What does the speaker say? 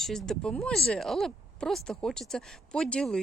Щось допоможе, але просто хочеться поділитися.